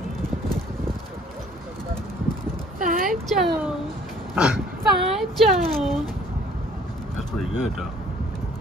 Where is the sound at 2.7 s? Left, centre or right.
Right.